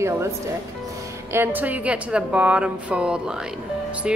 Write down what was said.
Realistic. Until you get to the bottom fold line. So you're